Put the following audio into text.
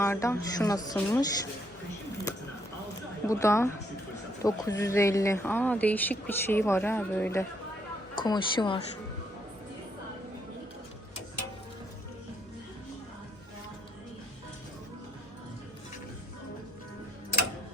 Şu nasılmış? Bu da 950. Aa, değişik bir şey var ha böyle. Kumaşı var.